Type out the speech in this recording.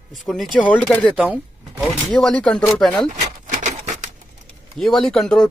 इसको नीचे होल्ड कर देता हूँ और ये वाली कंट्रोल